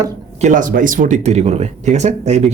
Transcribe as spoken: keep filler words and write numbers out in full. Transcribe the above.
কেলাস বা স্ফটিক তৈরি করবে, ঠিক আছে? তাই।